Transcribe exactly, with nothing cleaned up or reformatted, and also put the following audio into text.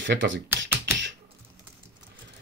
Fett, dass ich.